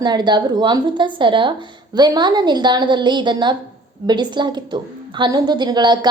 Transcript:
ಮಾತನಾಡಿದ ಅವರು, ಅಮೃತಸರ ವಿಮಾನ ನಿಲ್ದಾಣದಲ್ಲಿ ಇದನ್ನು ಬಿಡಿಸಲಾಗಿತ್ತು. 11 ದಿನಗಳ.